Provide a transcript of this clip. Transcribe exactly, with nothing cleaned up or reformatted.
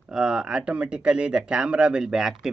uh, automatically the camera will be activated.